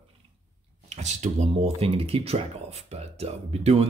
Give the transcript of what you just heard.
It's just one more thing to keep track of, but we'll be doing